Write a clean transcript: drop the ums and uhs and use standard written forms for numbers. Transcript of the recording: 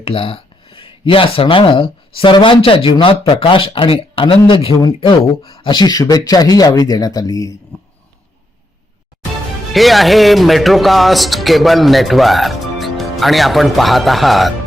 घेतला. या सणानं सर्वांच्या जीवनात प्रकाश आणि आनंद घेऊन येवो अशी शुभेच्छाही यावेळी देण्यात आली. हे आहे Metrocast cable network आणि आपण पाहत आहात.